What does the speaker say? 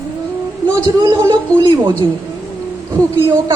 নজরুল হলো কুলি মজুর, খুকিও।